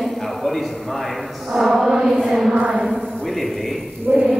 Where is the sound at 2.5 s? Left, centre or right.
Right.